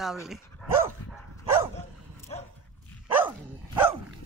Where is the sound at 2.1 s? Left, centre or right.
Centre.